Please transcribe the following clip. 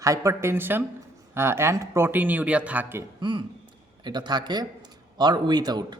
Hypertension and proteinuria থাকে, এটা থাকে অর উইথাউট।